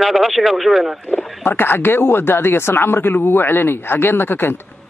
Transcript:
Hadda qashinkaan ku shubaynaa. Marka xaggee u wadda adiga Sanca markii lagugu celinayay, xaggeedna ka keentay?